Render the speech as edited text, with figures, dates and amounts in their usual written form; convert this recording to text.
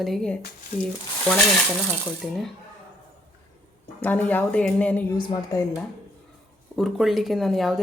ಅಲ್ಲಿಗೆ ಈ ಒಣಮೆಣಸನ್ನು ಹಾಕ್ಕೊಳ್ತೇನೆ. ನಾನು ಯಾವುದೇ ಎಣ್ಣೆಯನ್ನು ಯೂಸ್ ಮಾಡ್ತಾ ಇಲ್ಲ. ಹುರ್ಕೊಳ್ಳಿಕ್ಕೆ ನಾನು ಯಾವುದೇ.